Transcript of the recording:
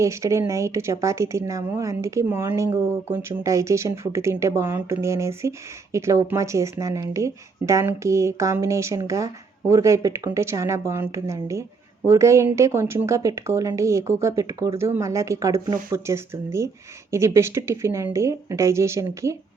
Yesterday night chapati తిన్నాము, అందుకే morning కొంచెం డైజెషన్ ఫుడ్ తింటే బాగుంటుంది అనేసి ఇట్లా ఉప్మా చేస్తున్నానండి. దానికి కాంబినేషన్గా ఊరగాయ పెట్టుకుంటే చాలా బాగుంటుందండి. ఊరగాయ అంటే కొంచెంగా పెట్టుకోవాలండి, ఎక్కువగా పెట్టకూడదు, మళ్ళీ కడుపు నొప్పి వచ్చేస్తుంది. ఇది బెస్ట్ టిఫిన్ అండి డైజెషన్కి.